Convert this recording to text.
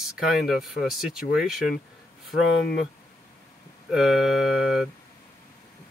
Kind of situation from.